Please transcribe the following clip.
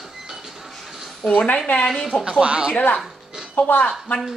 โอ้ Nightmare นี่ผมคงไม่ผิดแล้วล่ะ เพราะว่ามัน